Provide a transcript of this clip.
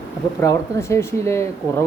അപ്പോൾ പ്രവർത്തനശേഷിയിലെ കുറവ്.